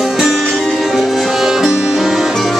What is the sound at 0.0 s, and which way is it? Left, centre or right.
Music, centre.